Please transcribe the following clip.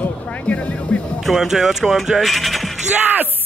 Try and get a little bit more. Go MJ, let's go MJ. Yes!